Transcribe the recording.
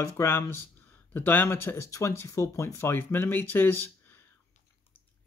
Grams. The diameter is 24.5 millimeters.